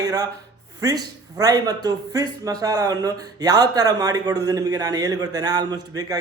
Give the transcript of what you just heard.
Fish fry ಮತ್ತು fish ಮಸಾಲವನ್ನು ಯಾವ ಥರ ಮಾಡಿಕೊಡೋದು ನಿಮಗೆ ನಾನು ಹೇಳಿಕೊಡ್ತೇನೆ. ಆಲ್ಮೋಸ್ಟ್.